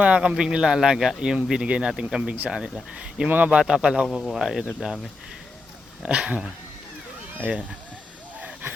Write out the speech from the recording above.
Mga kambing nila alaga, yung binigay natin kambing sa kanila. Yung mga bata pala kumukuha, ayun, ang dami. Ayan.